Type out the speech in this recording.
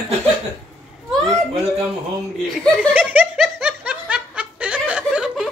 Welcome home gift.